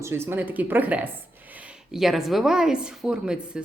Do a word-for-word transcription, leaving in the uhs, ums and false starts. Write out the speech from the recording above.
У мене такий прогрес. Я розвиваюсь, форми це.